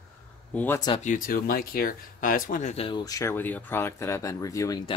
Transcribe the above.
What's up, YouTube? Mike here. I just wanted to share with you a product that I've been reviewing.